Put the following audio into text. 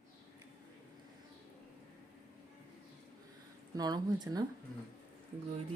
নরম হয়েছে না? দই।